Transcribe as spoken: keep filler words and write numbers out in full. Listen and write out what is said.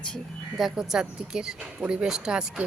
দেখো চারদিকের পরিবেশটা আজকে।